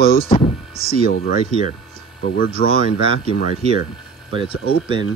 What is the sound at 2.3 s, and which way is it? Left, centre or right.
Speech, left.